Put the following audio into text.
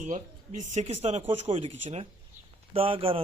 Var. Biz 8 tane koç koyduk içine. Daha garanti.